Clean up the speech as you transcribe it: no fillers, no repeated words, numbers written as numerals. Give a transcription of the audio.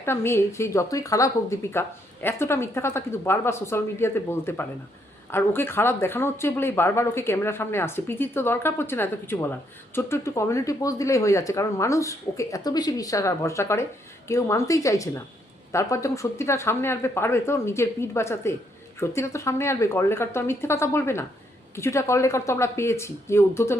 একটা মেয়ে, সেই যতই খারাপ হোক দীপিকা, এতটা মিথ্যা কথা কিন্তু বারবার সোশ্যাল মিডিয়াতে বলতে পারে না। আর ওকে খারাপ দেখানো হচ্ছে বলেই বারবার ওকে ক্যামেরার সামনে আসছে। প্রীতির তো দরকার পড়ছে না এত কিছু বলার, ছোট্ট একটু কমিউনিটি পোস্ট দিলেই হয়ে যাচ্ছে। কারণ মানুষ ওকে এত বেশি বিশ্বাস আর ভরসা করে, কেউ মানতেই চাইছে না। তারপর যখন সত্যিটা সামনে আসবে, পারবে তো নিজের পিঠ বাঁচাতে? সত্যিটা তো সামনে আসবে, কল রেকর্ড তো আর মিথ্যে কথা বলবে না। কিছুটা কল রেকর্ড তো আমরা পেয়েছি যে ঊর্ধ্বতন।